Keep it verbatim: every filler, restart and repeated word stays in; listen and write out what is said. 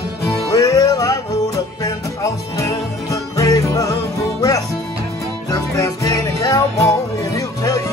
Well, I rode up into Austin, the cradle of the West. Just ask any cowboy and he'll tell you.